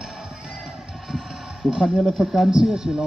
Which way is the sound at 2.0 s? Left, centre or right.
Centre.